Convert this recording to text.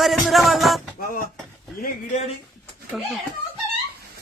വരുന്നിറ വള്ള. വാ വാ, ഇതിനെ ഈടാടി.